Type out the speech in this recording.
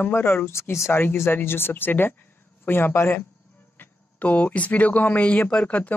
Number और उसकी सारी की सारी जो सबसेट है वो यहाँ पर है। तो इस वीडियो को हम यहीं पर ख़त्म।